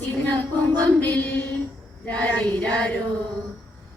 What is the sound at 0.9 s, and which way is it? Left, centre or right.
Music, left.